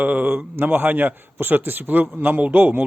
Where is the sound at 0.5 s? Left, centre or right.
Right.